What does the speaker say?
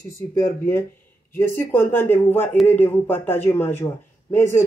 Suis super bien. Je suis content de vous voir, heureux de vous partager ma joie. Mais